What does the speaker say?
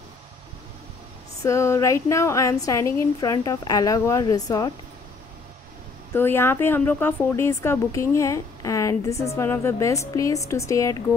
So right now I am standing in front of Alagoa resort. तो यहाँ पे हम लोग का 4 डेज़ का बुकिंग है and this is one of the best place to stay at Goa.